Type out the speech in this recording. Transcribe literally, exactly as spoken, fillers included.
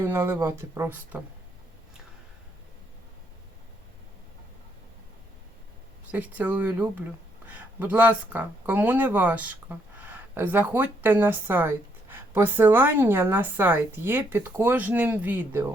Наливати просто. Всіх цілую, люблю. Будь ласка, кому не важко, заходьте на сайт. Посилання на сайт є під кожним відео.